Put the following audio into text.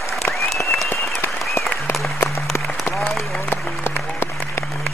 Fly on the.